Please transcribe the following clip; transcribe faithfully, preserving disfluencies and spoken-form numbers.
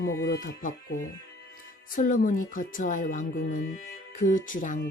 목으로 덮었고 솔로몬이 거처할 왕궁은 그 주랑.